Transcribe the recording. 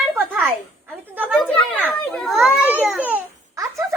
কোথায়? আমি তো দোকান চিনি না। আচ্ছা।